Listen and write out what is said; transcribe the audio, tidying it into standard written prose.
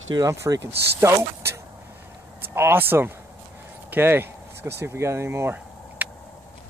Dude, I'm freaking stoked. It's awesome. Okay, let's go see if we got any more.